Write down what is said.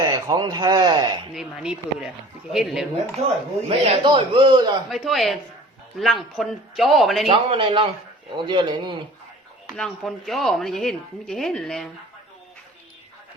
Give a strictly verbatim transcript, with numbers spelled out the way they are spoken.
ของแท้ นี่มานี่พือเลยไม่จะเห็นเลยลูก ไม่ใช่ต้อยเบอร์จ้ะ ไม่ถ้อยลังพนจอมาเลยนี่ จังมาในลังโอ้เดียวเลยนี่ ลังพนจอมันจะเห็นมันจะเห็นเลย